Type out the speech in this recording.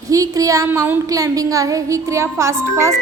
ही क्रिया mount climbing आहे. ही क्रिया फास्ट फास्ट.